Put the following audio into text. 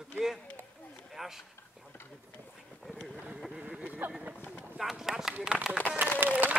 Okay? Zuerst jumpen wir mit den Beinen. Dann klatschen wir ganz fest.